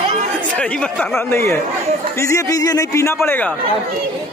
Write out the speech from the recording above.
सही बताना नहीं है। पीजिए पीजिए, नहीं पीना पड़ेगा।